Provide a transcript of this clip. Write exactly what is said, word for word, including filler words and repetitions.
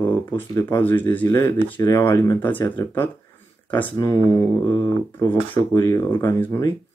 Postul de patruzeci de zile, deci reiau alimentația treptat ca să nu provoc șocuri organismului.